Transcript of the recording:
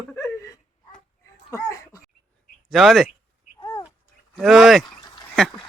જવા દે. ઓય.